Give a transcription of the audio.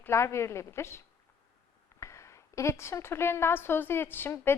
Verilebilir. İletişim türlerinden sözlü iletişim,